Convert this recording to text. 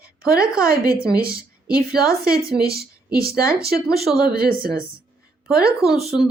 Para kaybetmiş, iflas etmiş, işten çıkmış olabilirsiniz. Para konusunda